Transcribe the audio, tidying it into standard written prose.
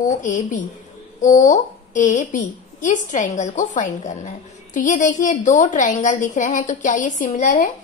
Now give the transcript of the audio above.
OAB, OAB, इस triangle को find करना है। तो ये देखिए दो ट्रायंगल दिख रहे हैं, तो क्या ये सिमिलर है?